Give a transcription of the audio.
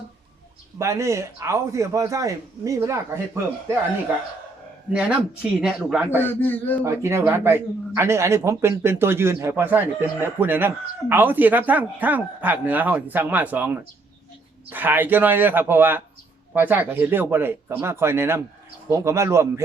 บาดนี้เอาที่พอใช้มีเวลาก็เฮ็ดเพิ่ม แต่อันนี้ก็แนะนำชี้แนะลูกหลานไป เออ นี่แล้ว เอาชี้แนะลูกหลานไป อันนี้ผมเป็นตัวยืนให้พ่อไส้นี่เป็นผู้แนะนำ เอาที่ครับ ทางภาคเหนือเฮาที่สั่งมาสองน่ะ ถ่ายจักหน่อยเลยครับ เพราะว่าพ่อไส้ก็เฮ็ดเร็วบ่ได้ ก็มาคอยแนะนำ ผมก็มาร่วม